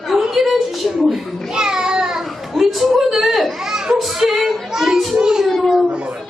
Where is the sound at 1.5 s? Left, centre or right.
Centre.